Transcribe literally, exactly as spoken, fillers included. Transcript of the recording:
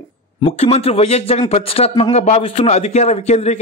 ముఖ్యమంత్రి వైఎస్ జగన్ ప్రతిష్టాత్మకంగా భావిస్తున్న అధికార వికేంద్రీకరణ.